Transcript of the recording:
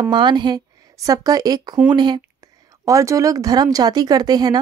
समान है, सबका एक खून है। और जो लोग धर्म जाति करते हैं ना।